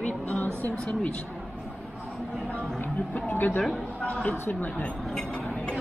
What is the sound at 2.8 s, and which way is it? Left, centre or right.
Speech, left.